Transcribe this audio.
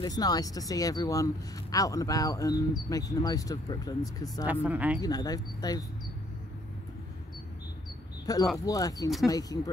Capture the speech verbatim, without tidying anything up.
It's nice to see everyone out and about and making the most of Brooklands because um, Definitely. You know, they've they've put a lot of work into making.